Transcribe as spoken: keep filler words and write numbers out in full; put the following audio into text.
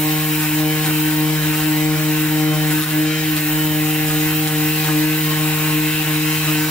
(no speech)